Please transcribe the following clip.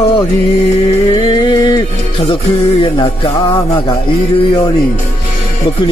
うに、家族や仲間がいるように、僕に。